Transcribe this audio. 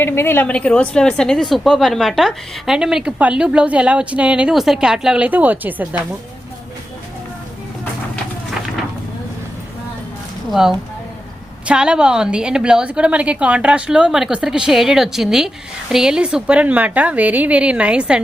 మీద ఇలా మనకి రోజ్ ఫ్లవర్స్ అనేది సూపర్ అనమాట. అండ్ మనకి పళ్ళు, బ్లౌజ్ ఎలా వచ్చినాయి అనేది ఒకసారి క్యాట్లాగ్లో అయితే వాచ్ చేసేద్దాము. వావ్, చాలా బాగుంది. అండ్ బ్లౌజ్ కూడా మనకి కాంట్రాస్ట్లో మనకి వచ్చరికి షేడెడ్ వచ్చింది. రియల్లీ సూపర్ అనమాట. Very very nice.